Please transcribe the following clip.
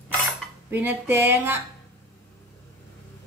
പിന്നെ തേങ്ങ.